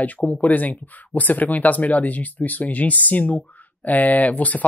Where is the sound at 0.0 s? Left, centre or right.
Left.